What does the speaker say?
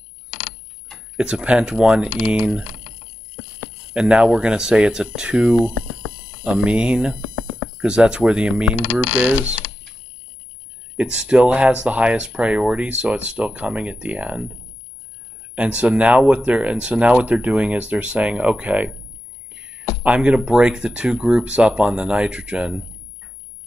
It's a pent-1-ene, and now we're going to say it's a 2-amine because that's where the amine group is. It still has the highest priority, so it's still coming at the end. And so now what they're doing is they're saying, okay, I'm going to break the two groups up on the nitrogen.